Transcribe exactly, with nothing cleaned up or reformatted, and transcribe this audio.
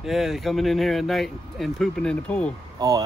Yeah, they're coming in here at night and, and pooping in the pool. Oh,